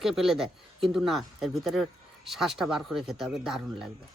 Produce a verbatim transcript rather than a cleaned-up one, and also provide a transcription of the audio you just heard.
ফেলে দেয়, কিন্তু না, এর ভিতরে শ্বাসটা বার করে খেতে হবে, দারুণ লাগবে।